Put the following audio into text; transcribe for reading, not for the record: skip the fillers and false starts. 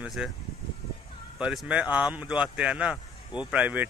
में से। पर इसमें आम जो आते हैं ना वो प्राइवेट।